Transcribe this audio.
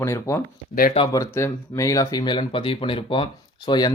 பண்ணியிருப்போம். Date of birth, மெயிலாக ஃபீமேலுன்னு பதிவு பண்ணியிருப்போம். ஸோ.